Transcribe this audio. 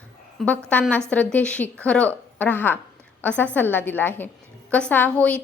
भक्तांना श्रद्धेशी खरं राहा असा सल्ला दिला आहे. कसा होई.